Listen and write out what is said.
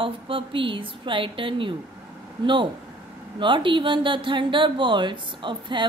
Of puppies frighten you? No, not even the thunderbolts of heaven.